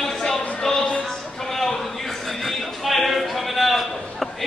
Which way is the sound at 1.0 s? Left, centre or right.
Centre.